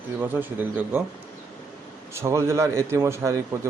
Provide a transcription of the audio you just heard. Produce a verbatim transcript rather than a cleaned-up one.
ত্রিশ বছর শিথিলযোগ্য। সকল জেলার এতিম ও শারীরিক প্রতি।